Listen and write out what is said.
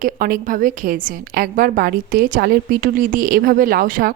অনেকভাবে খেয়েছেন। একবার বাড়িতে চালের পিটুলি দিয়ে এভাবে লাউ শাক।